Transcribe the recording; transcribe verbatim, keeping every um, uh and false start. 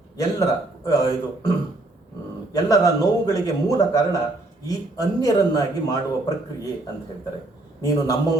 ಎಲ್ಲರ ಆ, ಇದು ಮ್, ಎಲ್ಲರ ನೋವುಗಳಿಗೆ ಮೂಲ ಕಾರಣ ಈ ಅನ್ಯರನ್ನಾಗಿ ಮಾಡುವ ಪ್ರಕ್ರಿಯೆ ಅಂತ ಹೇಳ್ತಾರೆ. ನೀನು ನಮ್ಮ.